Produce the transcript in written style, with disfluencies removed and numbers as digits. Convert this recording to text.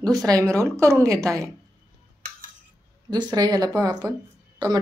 दुसराही मी role करून घेत आहे. दुसरा याला पहा आपण.